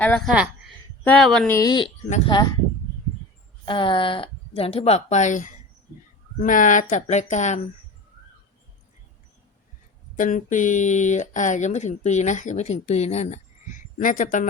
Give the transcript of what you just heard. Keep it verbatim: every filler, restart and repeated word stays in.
เอาละค่ะ ก็วันนี้นะคะ เอ่ออย่างที่บอกไป มาจัดรายการ เป็นปีเอ่อยังไม่ถึงปีนะ ยังไม่ถึงปีนั่นน่ะ น่าจะประมาณ